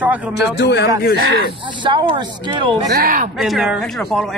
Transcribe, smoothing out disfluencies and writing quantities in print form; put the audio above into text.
Just do it. I don't give a shit. Sour Skittles in there. Make sure to follow.